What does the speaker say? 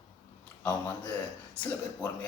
அவங்க வந்து சில பேர் பொறுமையாக.